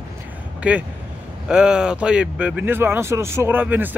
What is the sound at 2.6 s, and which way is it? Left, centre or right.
Speech, right.